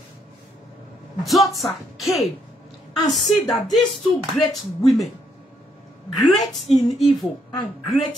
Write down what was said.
Daughter came and see that these two great women, great in evil and great